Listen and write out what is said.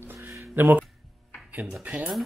Then we'll in the pan.